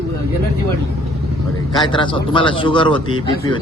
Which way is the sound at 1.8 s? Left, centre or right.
Centre.